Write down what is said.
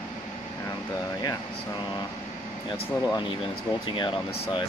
And yeah, so yeah, it's a little uneven. It's bulging out on this side.